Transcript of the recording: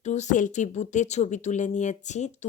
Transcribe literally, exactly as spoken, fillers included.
একটু সেলফি বুথে ছবি তুলে নিয়েছি।